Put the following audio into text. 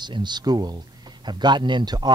In school have gotten into